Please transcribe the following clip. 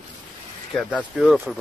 Okay, that's beautiful.